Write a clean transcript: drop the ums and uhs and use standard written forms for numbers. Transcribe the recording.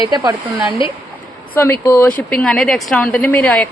అయితే పడుతుందండి. సో మీకు షిప్పింగ్ అనేది ఎక్స్ట్రా ఉంటుంది. మీరు.